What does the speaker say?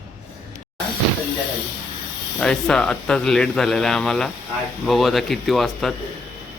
ऐसा आत्ताच लेट झालेला आहे आम्हाला. बघू आता किती वाजतात.